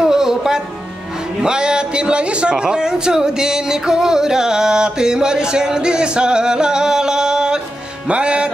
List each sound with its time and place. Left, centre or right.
0.0 s music: centre
1.4 s a man's voice: centre
8.1 s music: right